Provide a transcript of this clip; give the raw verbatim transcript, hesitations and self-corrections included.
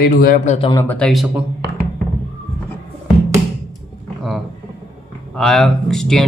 પડ્યું હોય આપણે તમને બતાવી શકું. હા, આ સ્ટેન્ડ.